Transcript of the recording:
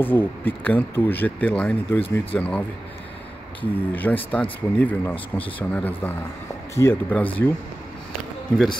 Novo Picanto GT Line 2019, que já está disponível nas concessionárias da Kia do Brasil, em versão